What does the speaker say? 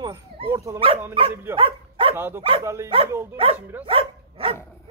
Ama ortalama tahmin edebiliyorum. K9'larla ilgili olduğum için biraz.